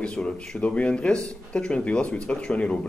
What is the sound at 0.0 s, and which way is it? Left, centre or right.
Speech, centre.